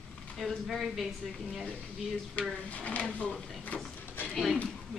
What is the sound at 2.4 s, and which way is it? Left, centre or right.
Speech, left.